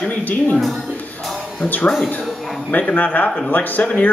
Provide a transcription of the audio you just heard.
Jimmy Dean. That's right. Making that happen. Like 7 years.